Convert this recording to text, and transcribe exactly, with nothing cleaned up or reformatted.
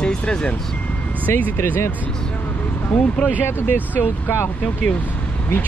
seis mil e trezentos. seis mil e trezentos? Isso. Um projeto desse seu carro tem o quê? Uns vinte.